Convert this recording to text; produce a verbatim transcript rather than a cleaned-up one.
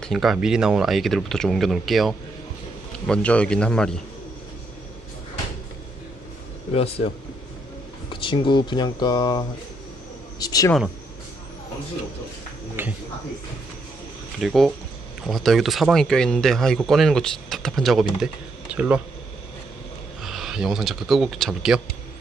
테니까 미리 나온 아이들부터 좀 옮겨 놓을게요. 먼저 여기 있는 한 마리. 왜 왔어요? 그 친구 분양가 십칠만 원. 오케이. 그리고 어, 맞다, 여기 또 사방이 껴있는데, 아, 이거 꺼내는 거 진짜 답답한 작업인데. 자, 일로와. 아, 영상 잠깐 끄고 잡을게요.